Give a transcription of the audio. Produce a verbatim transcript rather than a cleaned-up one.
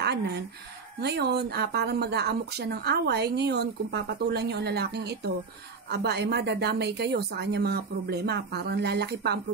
Ngayon, uh, parang mag-aamok siya ng away. Ngayon, kung papatulan niyo ang lalaking ito, aba, eh, madadamay kayo sa kanyang mga problema. Parang lalaki pa ang